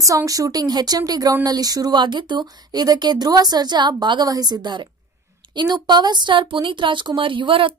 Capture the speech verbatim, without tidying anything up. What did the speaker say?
Song shooting HMT ಗ್ರೌಂಡ್ನಲ್ಲಿ ಶುರುವಾಗಿದ್ದು, ಇದಕ್ಕೆ ಧ್ರುವ ಸರ್ಜಾ ಭಾಗವಹಿಸಿದ್ದಾರೆ. ಇನ್ನು ಪವರ್ ಸ್ಟಾರ್ ಪುನೀತ್ ರಾಜ್ಕುಮಾರ್ ಯುವರತ್ನ.